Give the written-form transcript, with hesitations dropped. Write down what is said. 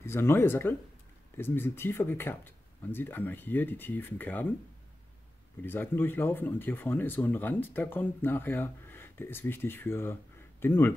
Dieser neue Sattel, der ist ein bisschen tiefer gekerbt. Man sieht einmal hier die tiefen Kerben, wo die Saiten durchlaufen, und hier vorne ist so ein Rand, da kommt nachher, der ist wichtig für den Null.